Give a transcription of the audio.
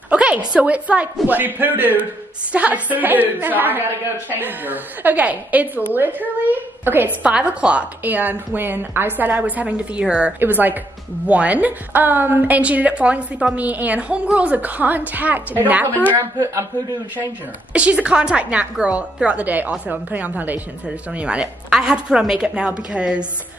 Okay, so it's like what? She poo-dooed. Stop She poo-dooed, so I gotta go change her. Okay, it's literally, okay, it's 5 o'clock, and when I said I was having to feed her, it was like 1, and she ended up falling asleep on me, and homegirl's a contact napper. Hey, don't come in here, I'm poo-dooing and changing her. She's a contact nap girl throughout the day. Also, I'm putting on foundation, so just don't even mind it. I have to put on makeup now because